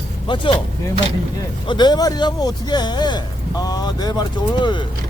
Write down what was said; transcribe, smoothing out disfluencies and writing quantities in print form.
맞죠? 네 마리 이게. 네 마리 잡으면 어떻게 해? 아, 네 마리. 오늘.